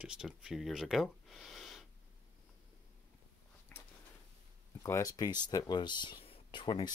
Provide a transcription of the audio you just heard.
Just a few years ago. A glass piece that was 20.